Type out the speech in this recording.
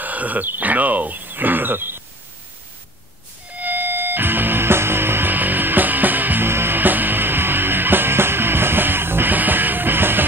No.